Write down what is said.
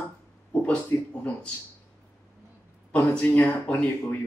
उपस्थित हुनुहुन्छ भनेर चाहिँ यहाँ भनिएको हो।